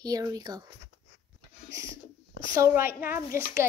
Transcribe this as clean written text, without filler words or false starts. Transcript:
Here we go. So right now I'm just going